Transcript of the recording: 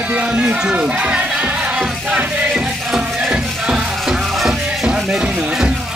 Be on YouTube. Or maybe not.